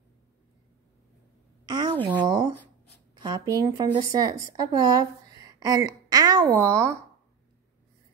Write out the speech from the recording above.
Owl, copying from the sentence above, an owl.